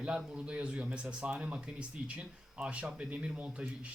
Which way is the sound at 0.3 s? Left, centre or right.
Right.